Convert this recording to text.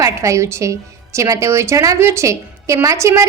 પાઠવાયું છે, જેમાં તેઓએ જણાવ્યું છે કે માછીમારી.